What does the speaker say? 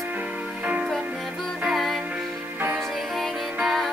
Boy from Neverland, usually hanging out.